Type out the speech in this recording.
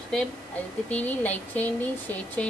Subscribe Aditi TV, like చేయండి, share చేయండి.